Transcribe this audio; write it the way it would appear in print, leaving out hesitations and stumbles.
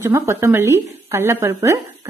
கொஞ்சமாக கொத்தமல்லி, கடலப்பருப்பு,